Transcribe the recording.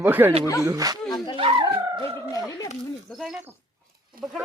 બગાડ્યું બધું.